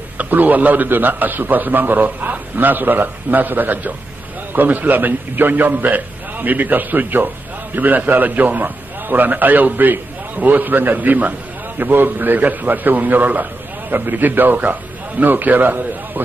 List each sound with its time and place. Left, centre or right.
0.2 s a man's voice: right